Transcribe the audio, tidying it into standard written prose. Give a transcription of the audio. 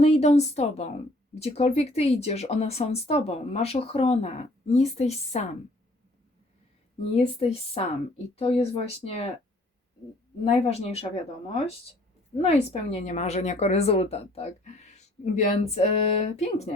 Idą z tobą. Gdziekolwiek ty idziesz, one są z tobą. Masz ochronę. Nie jesteś sam. Nie jesteś sam. I to jest właśnie najważniejsza wiadomość. No i spełnienie marzeń jako rezultat, tak? Więc pięknie.